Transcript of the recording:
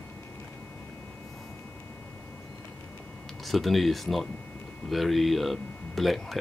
Certainly it's not very black.